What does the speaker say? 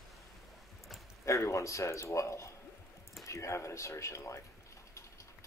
Everyone says, well, if you have an assertion like